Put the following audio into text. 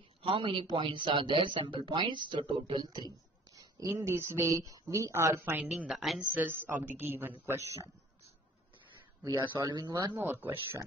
How many points are there? Sample points. So total 3. In this way, we are finding the answers of the given question. We are solving one more question.